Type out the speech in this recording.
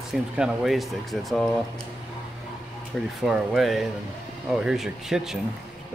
Seems kind of wasted because it's all pretty far away. And oh, here's your kitchen.